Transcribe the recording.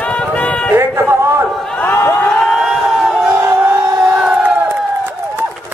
एक दफा और।